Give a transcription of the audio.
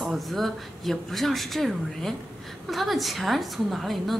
嫂子也不像是这种人，那他的钱是从哪里弄？